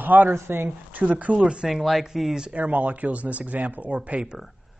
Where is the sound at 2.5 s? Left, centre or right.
Right.